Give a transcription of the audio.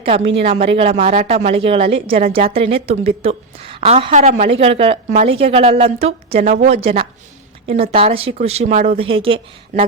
ಮೀನಿನ ಮರಿಗಳ ಮಾರಾಟ ಮಳಿಗೆಗಳಲ್ಲಿ ಜನಜಾತ್ರೆನೇ ತುಂಬಿತ್ತು. ಆಹಾರ ಮಳಿಗೆಗಳಲ್ಲಂತೂ ಜನವೋ ಜನ. ಇನ್ನು ತಾರಸಿ ಕೃಷಿ ಮಾಡುವುದು ಹೇಗೆ?